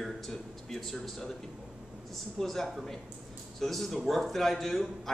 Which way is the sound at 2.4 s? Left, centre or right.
Centre.